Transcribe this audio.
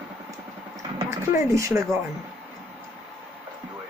I clearly should have got him.